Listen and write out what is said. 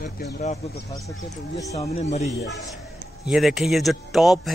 Camera आपको दिखा सकते हैं तो ये सामने मरी है। ये देखें, ये जो टॉप।